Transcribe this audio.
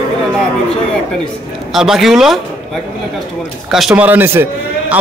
আর বাকিগুলো কাস্টমাররা নিছে।